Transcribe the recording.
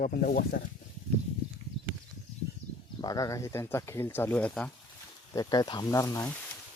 आपण जाऊ वासारात. बघा काही त्यांचा खेळ चालू आहे आता, ते काय थांबणार नाही.